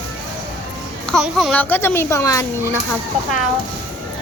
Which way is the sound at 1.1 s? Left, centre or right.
Centre.